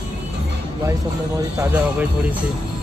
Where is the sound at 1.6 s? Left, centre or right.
Centre.